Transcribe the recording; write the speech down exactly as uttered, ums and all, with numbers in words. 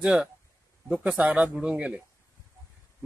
दुःख सागरात बुडून गेले.